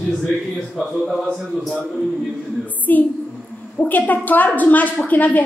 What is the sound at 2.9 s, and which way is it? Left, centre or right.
A woman's voice, left.